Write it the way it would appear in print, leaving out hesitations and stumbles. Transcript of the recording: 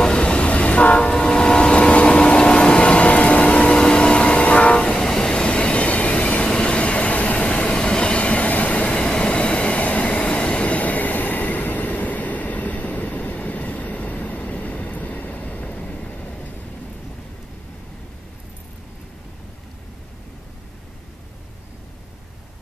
(no speech)